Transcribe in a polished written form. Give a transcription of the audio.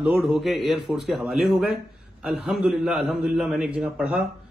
Load होके air force के हवाले हो गए। अल्हम्दुलिल्लाह अल्हम्दुलिल्लाह, मैंने एक जगह पढ़ा।